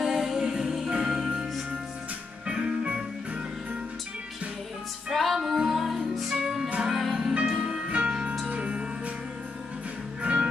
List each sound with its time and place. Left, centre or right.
0.0 s music: centre
5.1 s music: centre
7.9 s music: right
10.2 s music: right